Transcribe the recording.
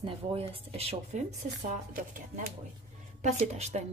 Nevojës e shohim se sa do të ketë nevojë. Pasi ta shtojmë.